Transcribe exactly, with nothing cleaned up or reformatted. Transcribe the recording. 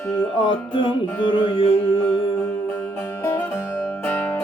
Attım duruyum.